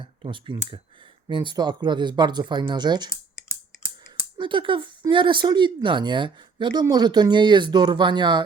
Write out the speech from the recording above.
Tą spinkę. Więc to akurat jest bardzo fajna rzecz. No i taka w miarę solidna, nie? Wiadomo, że to nie jest do rwania.